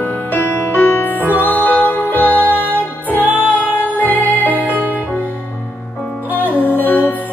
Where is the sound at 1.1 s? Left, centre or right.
Right.